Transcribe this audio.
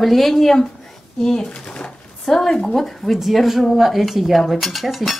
Давлением и целый год выдерживала эти яблоки. Сейчас еще.